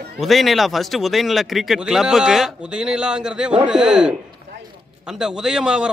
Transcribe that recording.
Udhayanila first Udhayanila cricket கிளப்புக்கு உதயநிலாங்கிறதே வந்து அந்த உதயமாவர.